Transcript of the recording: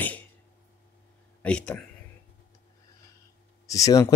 Ahí están. Si se dan cuenta,